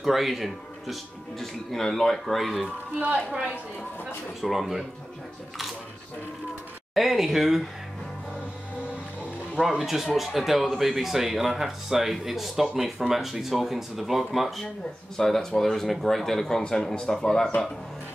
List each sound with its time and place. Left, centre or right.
0.0 s speech: centre
3.0 s speech: right
4.4 s speech: centre
7.0 s speech: centre
9.6 s speech: centre